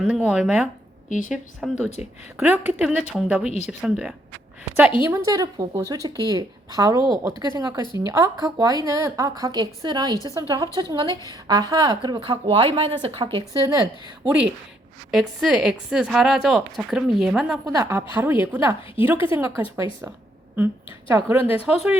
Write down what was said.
남는 건 얼마야? 23도지. 그렇기 때문에 정답은 23도야. 자, 이 문제를 보고 솔직히 바로 어떻게 생각할 수 있냐? 아, 각 y는 각 x랑 23도랑 합쳐진 거네? 아하, 그러면 각 y 마이너스 각 x는 우리 x, x 사라져. 자, 그러면 얘만 남구나. 아, 바로 얘구나. 이렇게 생각할 수가 있어. 자, 그런데 서술.